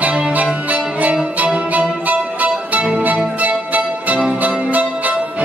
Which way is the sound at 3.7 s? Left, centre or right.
Right.